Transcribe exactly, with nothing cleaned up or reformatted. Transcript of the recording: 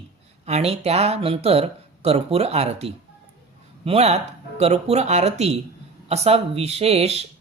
आणि त्यानंतर कर्पूर आरती. मुळात कर्पूर आरती असा विशेष.